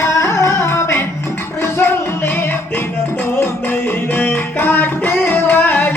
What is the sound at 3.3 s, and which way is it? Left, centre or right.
Music, left.